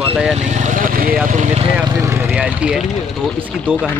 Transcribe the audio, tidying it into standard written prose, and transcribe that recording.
आता या नहीं, अब ये या तो मिथ है या फिर रियलिटी है। तो इसकी दो कहानी।